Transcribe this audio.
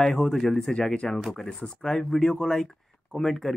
आए हो तो जल्दी से जाके चैनल को करें सब्सक्राइब, वीडियो को लाइक, कमेंट कर।